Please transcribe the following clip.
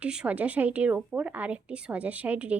একটি সোজা সাইডের ওপর আর একটি সোজা সাইড।